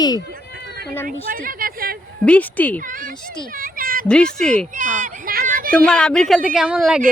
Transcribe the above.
আমার নাম বৃষ্টি। বৃষ্টি? বৃষ্টি। দৃষ্টি। তোমার আবির খেলতে কেমন লাগে?